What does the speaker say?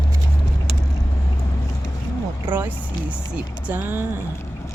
ทั้งหมด140จ้า